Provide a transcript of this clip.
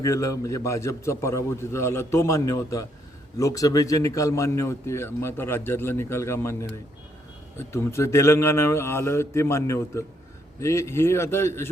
गेलं म्हणजे भाजपचा पराभव तिथं आला तो मान्य होता, लोकसभेचे निकाल मान्य होते, मग आता राज्यातला निकाल का मान्य नाही? तुमचं तेलंगणा आलं ते मान्य होतं. हे आता.